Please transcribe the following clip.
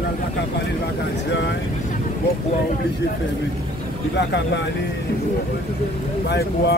La, li pa ka pale, li pa ka di anyen. Bò kou a oblije fèmen. Li pa ka pale, bay kou a.